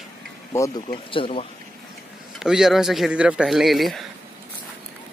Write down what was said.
बहुत दुख हुआ चंद्रमा। अभी जा रहा हूँ ऐसे खेत की तरफ टहलने के लिए।